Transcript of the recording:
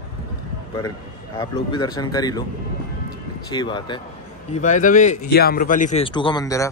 पर आप लोग भी दर्शन कर ही लो, अच्छी बात है। ये by the way ये आम्रपाली फेज 2 का मंदिर है।